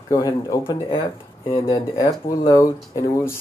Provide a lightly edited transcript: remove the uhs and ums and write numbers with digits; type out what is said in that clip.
Go ahead and open the app, and then the app will load and it will